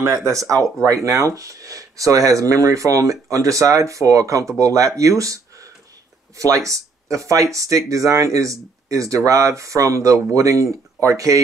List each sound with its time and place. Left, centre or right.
0.1 s speech: right